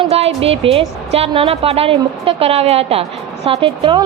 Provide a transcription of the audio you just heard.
ગાય, બે ભેંસ, ચાર નાના પાડાને મુક્ત કરાવ્યા હતા. સાથે ત્રણ.